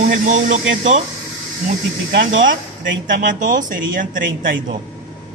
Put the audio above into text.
El módulo que es 2, multiplicando a 30 más 2 serían 32.